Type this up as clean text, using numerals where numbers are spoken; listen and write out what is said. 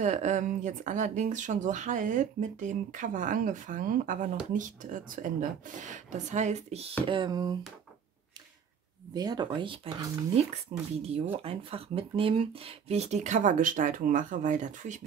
Jetzt allerdings schon so halb mit dem Cover angefangen, aber noch nicht zu Ende. Das heißt, ich werde euch bei dem nächsten Video einfach mitnehmen, wie ich die Covergestaltung mache, weil da tue ich mir